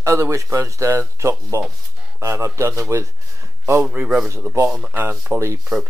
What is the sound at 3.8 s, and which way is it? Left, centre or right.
Speech, right.